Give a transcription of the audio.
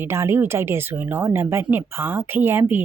ဒါလေးကိုကြိုက်တယ်ဆိုရင်တော့နံပါတ်2ပါခရမ်းဗေ။